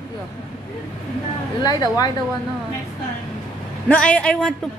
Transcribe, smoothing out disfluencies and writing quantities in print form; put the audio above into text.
Yeah. You like the wider one, no? Next time. No, I want to.